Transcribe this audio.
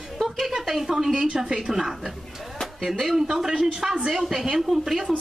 Por que que até então ninguém tinha feito nada? Entendeu? Então, para a gente fazer o terreno cumprir a função.